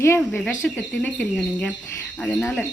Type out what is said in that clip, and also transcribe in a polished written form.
ஏன் விஷத்தை திணிக்கிறீங்க நீங்கள்? அதனால்.